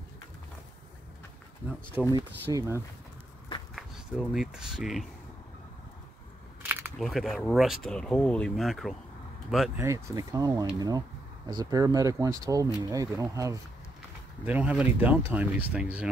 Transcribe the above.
No, still neat to see, man. Still neat to see. Look at that rust out. Holy mackerel. But hey, it's an Econoline, you know. As a paramedic once told me, hey, they don't have any downtime, these things, you know.